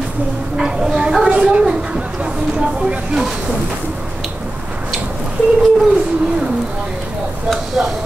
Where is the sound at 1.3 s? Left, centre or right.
Centre.